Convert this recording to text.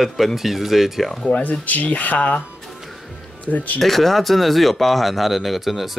本体是这一条。果然是 G 哈，这是 G。哎，可是它真的是有包含它的那个，真的是。